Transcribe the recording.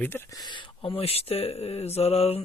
Ama işte zararın